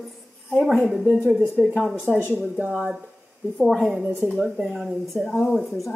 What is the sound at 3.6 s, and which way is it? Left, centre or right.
A woman's voice, centre.